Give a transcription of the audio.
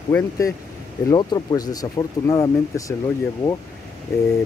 Puente. El otro, pues desafortunadamente se lo llevó.